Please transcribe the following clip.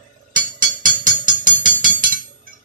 (no speech)